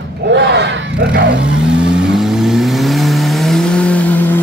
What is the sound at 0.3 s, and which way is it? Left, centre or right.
Battle cry, right.